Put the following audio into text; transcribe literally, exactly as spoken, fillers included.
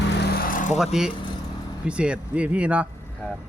ปกติพิเศษ วี ไอ พี เนาะ ครับ